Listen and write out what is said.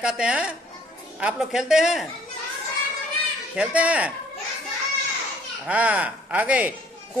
कहते हैं। आप लोग खेलते हैं? खेलते हैं? हाँ, आगे।